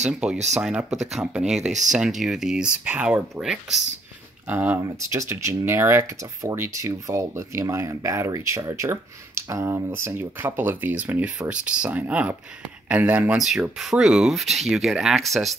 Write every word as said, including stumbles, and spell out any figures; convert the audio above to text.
Simple. You sign up with the company, they send you these power bricks. Um, it's just a generic, it's a forty-two volt lithium-ion battery charger. Um, they'll send you a couple of these when you first sign up. And then once you're approved, you get access.